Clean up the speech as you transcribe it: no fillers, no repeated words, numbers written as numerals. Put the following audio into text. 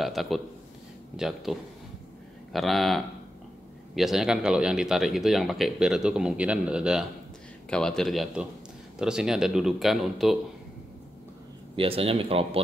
Takut jatuh. Karena biasanya kan kalau yang ditarik gitu yang pakai bir itu kemungkinan ada khawatir jatuh. Terus ini ada dudukan untuk biasanya mikrofon.